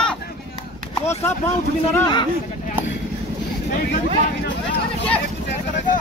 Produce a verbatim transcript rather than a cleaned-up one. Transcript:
वो सब उठ भी ना रहा।